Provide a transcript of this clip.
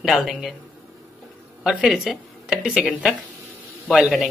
डाल देंगे और फिर इसे 30 सेकेंड तक बॉईल करेंगे।